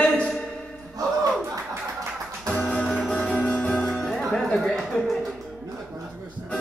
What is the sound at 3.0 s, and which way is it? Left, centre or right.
Music, centre.